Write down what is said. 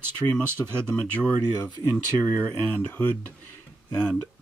Tree must have had the majority of interior and hood and